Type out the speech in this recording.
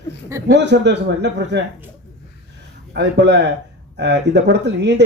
ரொம்ப சந்தோஷமா, என்ன பிரச்சனை? அதே போல் இந்த படத்தில் நீண்ட.